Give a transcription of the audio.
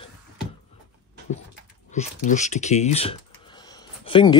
Rusty keys. Thing